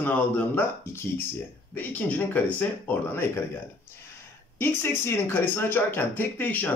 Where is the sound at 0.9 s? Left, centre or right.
Left.